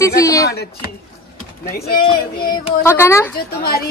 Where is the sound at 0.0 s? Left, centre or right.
Centre.